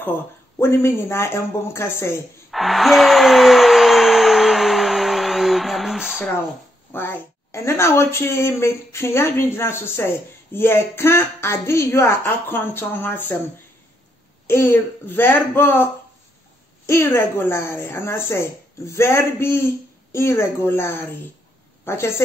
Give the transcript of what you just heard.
Kɔ, wo ne me nyinaa mbom ka sɛ, yee! Nyame nhyira wo. Why? Ɛnɛ na wɔtwe metwe yɛ adwene gyina so sɛ yɛka adeyɔ a akɔntɔn ho asɛm. Il verbo irregolare anaasɛ verbi irregolari. Pakyɛ sɛ.